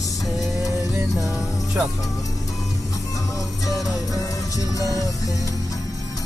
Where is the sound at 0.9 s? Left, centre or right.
Right.